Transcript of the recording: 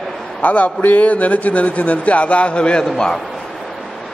அதை அப்படியே நினச்சி நினச்சி நினச்சி அதாகவே அது மாறும்.